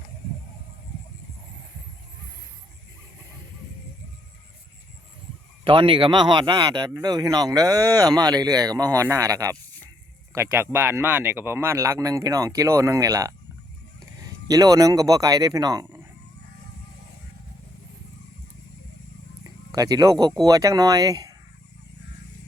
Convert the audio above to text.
ตอนนี้ก็มาฮอดนาแต่เด้อพี่น้องเด้อมาเรื่อยๆก็มาฮอดนาแล้วครับ ก็จากบ้านมาเนี่ยก็ประมาณหลักหนึ่งพี่น้องกิโลหนึ่งนี่แหละ กิโลหนึ่งก็บ่ไกลเด้พี่น้อง ก็สิโลกลัวๆจักหน่อย